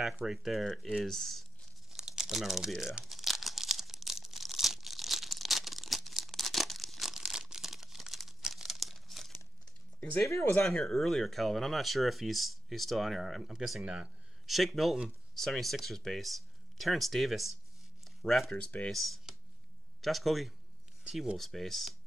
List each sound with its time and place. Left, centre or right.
0.2 s speech: centre
1.9 s crumpling: centre
2.8 s speech: centre
3.1 s crumpling: centre
10.6 s speech: centre
18.0 s a sound: centre
18.5 s speech: left
18.9 s speech: centre
21.4 s speech: centre